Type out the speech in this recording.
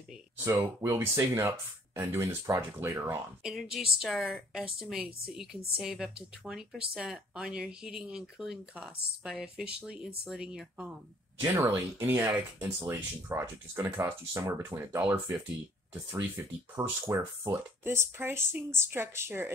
So we'll be saving up and doing this project later on. Energy Star estimates that you can save up to 20% on your heating and cooling costs by efficiently insulating your home. Generally, any attic insulation project is going to cost you somewhere between $1.50 to $3.50 per square foot. This pricing structure